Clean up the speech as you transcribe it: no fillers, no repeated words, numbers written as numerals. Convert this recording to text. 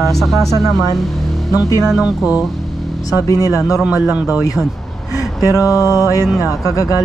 Sa kasa naman, nung tinanong ko, sabi nila normal lang daw yun. Pero ayun nga, kagagaling.